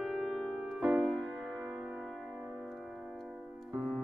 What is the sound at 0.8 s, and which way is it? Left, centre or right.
Music, centre.